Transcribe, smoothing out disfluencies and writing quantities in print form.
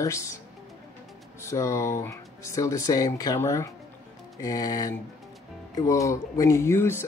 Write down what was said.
So still the same camera, and it will, when you use